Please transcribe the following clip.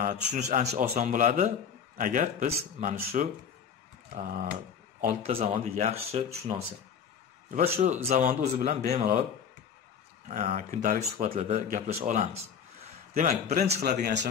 Tushunish ancha oson bo'ladi, agar biz mana shu oltita zamonni yaxshi tushuna olsak va shu zamonni o'zi bilan bemalol kundalik suhbatlarda gaplasha olamiz. Demak, birinchi qiladigan ishimiz.